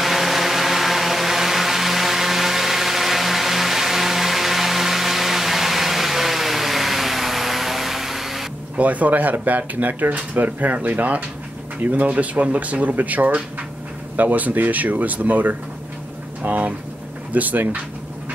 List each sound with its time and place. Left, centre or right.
0.0 s vehicle: centre
8.7 s speech: right